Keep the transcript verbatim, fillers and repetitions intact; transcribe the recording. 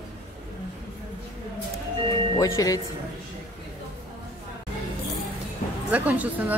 Очередь. Закончился наш.